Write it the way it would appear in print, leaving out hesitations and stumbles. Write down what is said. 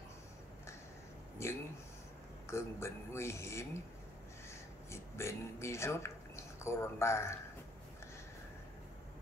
Những cơn bệnh nguy hiểm, dịch bệnh virus corona.